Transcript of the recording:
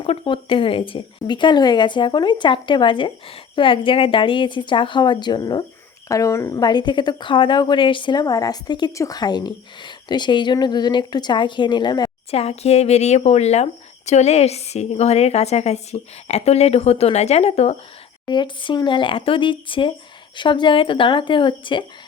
Raincoat পরতে হয়েছে। বিকাল হয়ে গেছে, এখন ওই 4টে বাজে। তো এক জায়গায় দাঁড়িয়েছি চা খাওয়ার জন্য, কারণ বাড়ি থেকে তো খাওয়া দাওয়া করে এসেছিলাম আর রাস্তায় কিচ্ছু খাইনি। তো সেই জন্য দুজনে একটু চা খেয়ে নিলাম। চা খেয়ে বেরিয়ে পড়লাম, চলে এসেছি ঘরের কাছাকাছি। এত লেট হতো না জানো তো, রেড সিগন্যাল এত দিচ্ছে, সব জায়গায় তো দাঁড়াতে হচ্ছে।